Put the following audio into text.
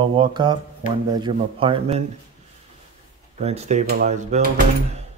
Walk up, one bedroom apartment, rent stabilized building.